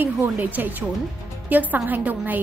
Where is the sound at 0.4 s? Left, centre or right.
Right.